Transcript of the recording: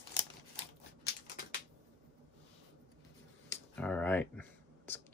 All right, let's